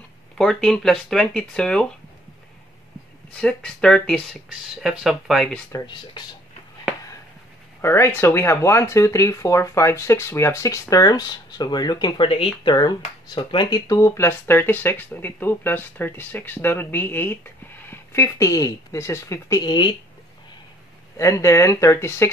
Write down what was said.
14 plus 22, 6, 36. F sub 5 is 36. Alright, so we have 1, 2, 3, 4, 5, 6. We have 6 terms. So we're looking for the 8th term. So 22 plus 36, 22 plus 36, that would be 8, 58. This is 58. And then 36.